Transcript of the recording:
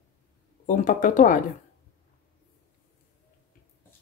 ou um papel toalha.